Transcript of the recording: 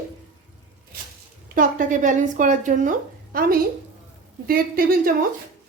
টকটাকে balance করার জন্য আমি 1.5 টেবিল চামচ।